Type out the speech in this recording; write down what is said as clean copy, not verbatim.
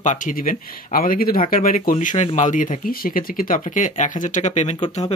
পাঠিয়ে দিবেন। আমাদের কিন্তু ঢাকার বাইরে কন্ডিশনের মাল দিয়ে থাকি, সেক্ষেত্রে কিন্তু আপনাকে 1000 টাকা পেমেন্ট করতে হবে।